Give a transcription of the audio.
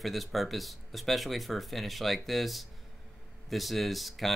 For this purpose, especially for a finish like this. This is kind